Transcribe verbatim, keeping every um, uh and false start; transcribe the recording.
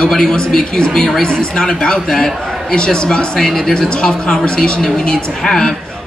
Nobody wants to be accused of being a racist. It's not about that. It's just about saying that there's a tough conversation that we need to have.